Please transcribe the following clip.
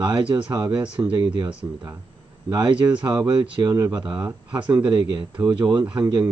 나이즈 사업에 선정이 되었습니다. 나이즈 사업을 지원을 받아 학생들에게 더 좋은 환경.